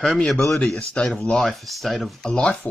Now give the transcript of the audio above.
Permeability, a state of life, a state of a life.